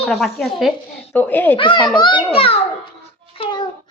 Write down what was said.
করা বাকি আছে। তো এই তো সামান।